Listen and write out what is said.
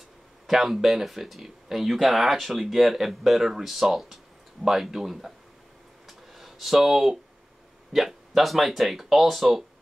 can benefit you, and you can actually get a better result by doing that. So yeah, that's my take. Also,